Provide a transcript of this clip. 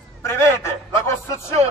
Prevede la costruzione.